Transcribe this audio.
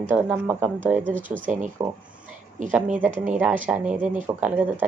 ఎంతో నమ్మకంతో ఎదురు చూసే నీకు ఇక మీదట నిరాశ అనేది నీకు కలగదు.